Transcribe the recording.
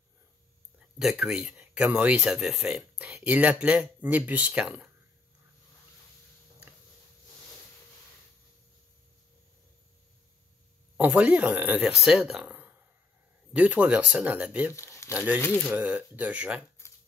de cuivre que Moïse avait fait. Il l'appelait Nébuscan. On va lire un verset, dans deux, trois versets dans la Bible, dans le livre de Jean.